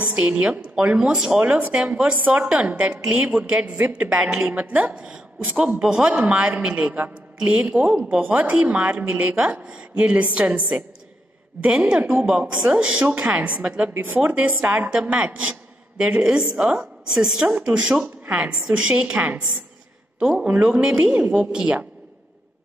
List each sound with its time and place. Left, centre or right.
0.1 s a man's voice: centre
5.0 s a woman's voice: centre; by 12.3 s right
12.3 s a man's voice: centre